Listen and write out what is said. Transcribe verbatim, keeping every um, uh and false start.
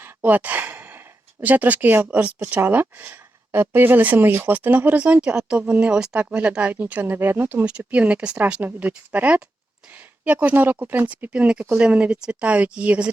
От, вже трошки я розпочала. Появилися мої хости на горизонті, а то вони ось так виглядають, нічого не видно, тому що півники страшно йдуть вперед. Я кожного року, в принципі, півники, коли вони відцвітають, їх